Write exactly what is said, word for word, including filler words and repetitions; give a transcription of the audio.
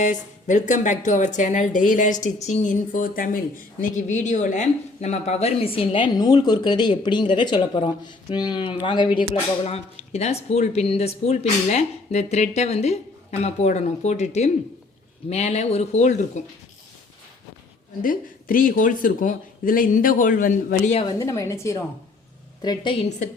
Welcome back to our channel Tailor Stitching Info Tamil. இன்னைக்கு வீடியோவில் நம்ம பவர் மிஷினில் நூல் கோர்க்கிறது எப்படிங்கிறத சொல்ல போகிறோம். வாங்க, வீடியோக்குள்ளே போகலாம். இதான் ஸ்பூல் பின். இந்த ஸ்பூல் பின்னில் இந்த த்ரெட்டை வந்து நம்ம போடணும். போட்டுட்டு மேலே ஒரு ஹோல் இருக்கும். வந்து த்ரீ ஹோல்ஸ் இருக்கும். இதில் இந்த ஹோல் வந்து வழியாக வந்து நம்ம என்ன செய்கிறோம்? த்ரெட்டை இன்சர்ட்.